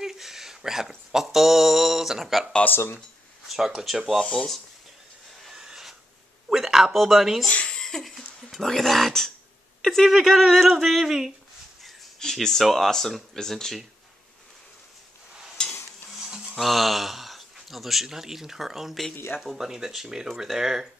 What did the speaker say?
We're having waffles, and I've got awesome chocolate chip waffles with apple bunnies. Look at that! It's even got a little baby. She's so awesome, isn't she? Although she's not eating her own baby apple bunny that she made over there.